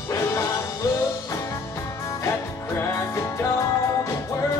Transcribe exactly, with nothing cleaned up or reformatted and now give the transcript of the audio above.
Well, I'm up at the crack of dawn.